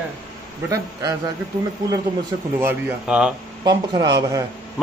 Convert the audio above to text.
बेटा ऐसा कि तूने कूलर तो मुझसे खुलवा लिया, हाँ। पंप खराब है।